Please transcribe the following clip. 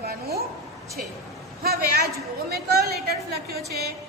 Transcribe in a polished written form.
છે. હવે આ જુઓ, મેં કયો લેટર્સ લખ્યો છે?